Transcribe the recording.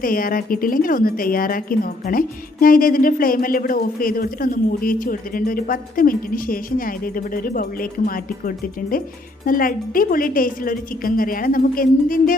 തയ്യാറാക്കിയിട്ടില്ലെങ്കിൽ ഒന്ന് തയ്യാറാക്കി നോക്കണേ. ഞാൻ ഇതിന്റെ ഫ്ലെയിമെല്ലാം ഇവിടെ ഓഫ് ചെയ്ത് കൊടുത്തിട്ട് ഒന്ന് മൂടി വെച്ച് കൊടുത്തിട്ടുണ്ട്. ഒരു 10 മിനിറ്റിന് ശേഷം ഞാൻ ഇതിവിടെ ഒരു ബൗളിലേക്ക് മാറ്റി കൊടുത്തിട്ടുണ്ട്. നല്ല അടിപൊളി ടേസ്റ്റുള്ളൊരു ചിക്കൻ കറിയാണ്. നമുക്ക് എന്തിന്റെ